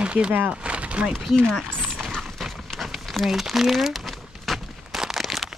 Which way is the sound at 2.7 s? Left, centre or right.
Centre.